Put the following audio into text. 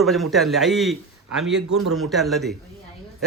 रुपयाचे मोठे आणले आई, आम्ही एक गोण भरून मोठे आणलं ते.